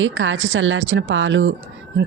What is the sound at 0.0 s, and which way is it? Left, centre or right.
Speech, right.